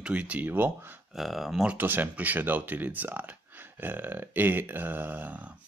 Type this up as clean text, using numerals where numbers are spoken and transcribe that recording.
Intuitivo, molto semplice da utilizzare e